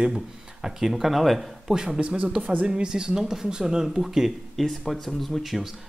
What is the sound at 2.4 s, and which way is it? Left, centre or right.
Speech, right.